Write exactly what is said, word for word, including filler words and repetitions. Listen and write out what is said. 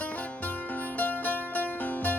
(no speech)